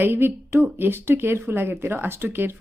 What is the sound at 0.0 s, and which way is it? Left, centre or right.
Speech, right.